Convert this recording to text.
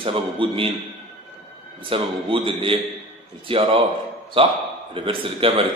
بسبب وجود مين؟ بسبب وجود الايه؟ ال TRR، صح؟ Reverse recovery.